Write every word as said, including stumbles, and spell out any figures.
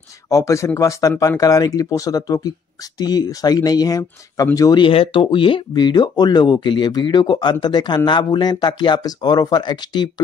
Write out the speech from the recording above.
Operation के बाद स्तनपान कराने के लिए पोषक तत्वों की स्थिति सही नहीं है, कमजोरी है, तो ये वीडियो उन लोगों के लिए। वीडियो को अंत देखना ना भूलें ताकि आप इस ओरोफर एक्सटी।